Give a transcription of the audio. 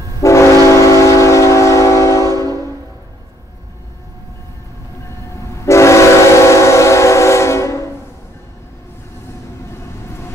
(no speech)